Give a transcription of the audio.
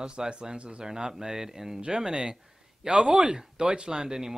Zeiss lenses are not made in Germany. Jawohl! Deutschland anymore.